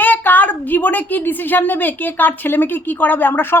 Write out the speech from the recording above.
কার জীবনে কি ডিসিশান নেবে, কে কার ছেলে মেয়েকে কী করাবে, আমরা সব।